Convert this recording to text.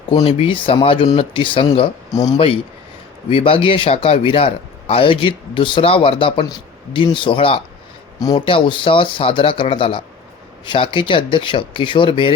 कुणबी समाजोन्नती संघ मुंबई विभागीय शाखा विरार आयोजित दुसरा वर्धापन दिन सोहळा मोठ्या उत्साहात साजरा करण्यात आला. शाखेचे अध्यक्ष किशोर भेरे.